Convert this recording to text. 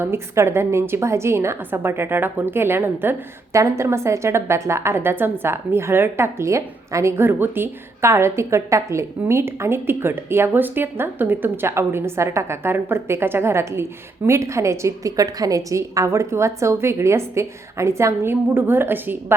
Mix कडधान्यांची भाजी आहे ना, असा बटाटा टाकून केल्यानंतर त्यानंतर मसाल्याच्या डब्यातला अर्धा चमचा मी हळद टाकली आहे आणि घरगुती काळं तिखट टाकले. मीठ आणि तिखट या गोष्टी आहेत ना, तुम्ही तुमच्या आवडीनुसार टाका, कारण प्रत्येकाच्या घरातली मीठ खाण्याची, तिखट खाण्याची आवड किंवा चव वेगळी असते. आणि चांगली मुठभर अशी.